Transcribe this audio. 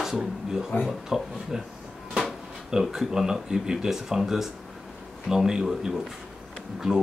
So you hold on top of there. A quick one up. If there's a fungus, normally it will glow.